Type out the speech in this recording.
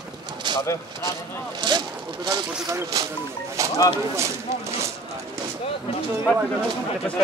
Avem.